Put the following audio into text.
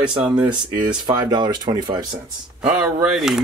Price on this is $5.25. Alrighty,